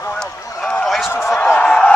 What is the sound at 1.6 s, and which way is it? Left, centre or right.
Speech, centre.